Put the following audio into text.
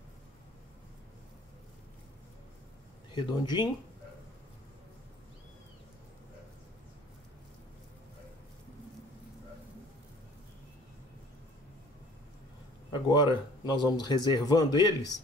Redondinho. Agora nós vamos reservando eles.